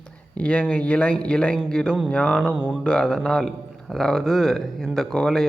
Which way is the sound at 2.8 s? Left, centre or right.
Centre.